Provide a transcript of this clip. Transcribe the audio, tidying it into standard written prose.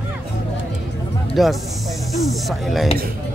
Da sai lai.